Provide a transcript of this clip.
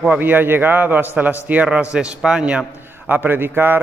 Había llegado hasta las tierras de España a predicar.